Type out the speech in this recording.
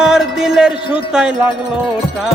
দিলের সুতায় লাগলো।